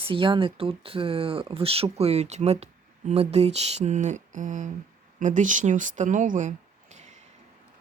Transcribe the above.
Росіяни тут вишукують медичні установи.